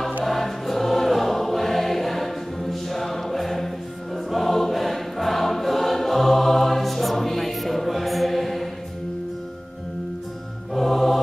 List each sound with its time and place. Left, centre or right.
0.2 s choir: centre
10.7 s music: centre